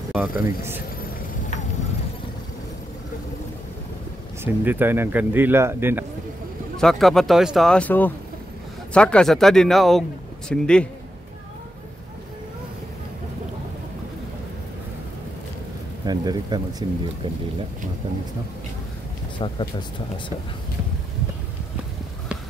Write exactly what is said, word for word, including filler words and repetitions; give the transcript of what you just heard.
Mga kamigs. Sindi tayo ng kandila din. Saka pa tayo sa taas oh. Saka sa tadi na og sindi. Nandiri ka magsindi og kandila mga kamigs, no? Saka ta sa taas.